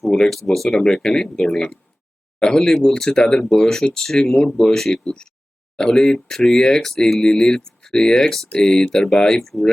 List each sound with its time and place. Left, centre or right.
0.4 s speech: centre